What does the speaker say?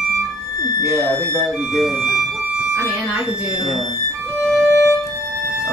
Yeah, I think that would be good. I mean, and I could do. Yeah.